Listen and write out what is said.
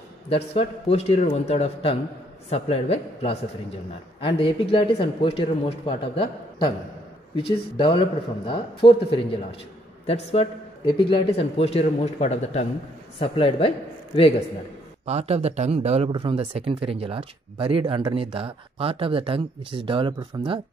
That's what posterior one-third of tongue supplied by glossopharyngeal nerve. And the epiglottis and posterior most part of the tongue, which is developed from the fourth pharyngeal arch. That's what epiglottis and posterior most part of the tongue supplied by vagus nerve. Part of the tongue developed from the second pharyngeal arch buried underneath the part of the tongue which is developed from the